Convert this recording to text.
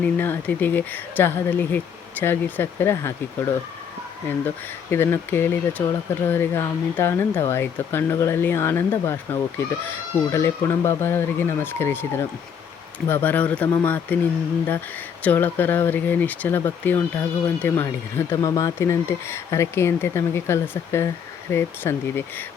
ನಿನ್ನ ಅತಿಥಿಗೆ ಚಹಾದಲ್ಲಿ ಹೆಚ್ಚಾಗಿ ಸಕ್ಕರೆ ಹಾಕಿಕೊಡು ಎಂದು. ಇದನ್ನು ಕೇಳಿದ ಚೋಳಕರ್ರವರಿಗೆ ಅಮಿತಾನಂದವಾಯಿತು. ಕಣ್ಣುಗಳಲ್ಲಿ ಆನಂದ ಬಾಷ್ಪ ಉಕ್ಕಿತು. ಕೂಡಲೇ ಪುನಃ ಬಾಬಾರವರಿಗೆ ನಮಸ್ಕರಿಸಿದರು. ಬಾಬಾರವರು ತಮ್ಮ ಮಾತಿನಿಂದ ಚೋಳಕರವರಿಗೆ ನಿಶ್ಚಲ ಭಕ್ತಿ ಉಂಟಾಗುವಂತೆ ಮಾಡಿದರು. ತಮ್ಮ ಮಾತಿನಂತೆ ಹರಕೆಯಂತೆ ತಮಗೆ ಕಲಸಕ್ಕರೆ ಸಂದಿದೆ.